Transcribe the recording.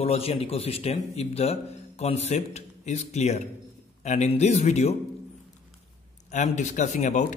Ecology and ecosystem if the concept is clear. And in this video, I am discussing about